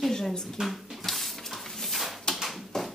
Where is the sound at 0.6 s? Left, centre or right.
Centre.